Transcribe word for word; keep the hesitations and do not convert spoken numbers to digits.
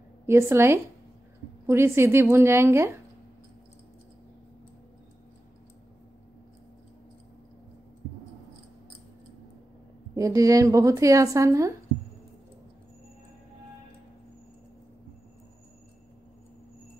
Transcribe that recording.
ये सिलाई पूरी सीधी बुन जाएंगे। ये डिजाइन बहुत ही आसान है।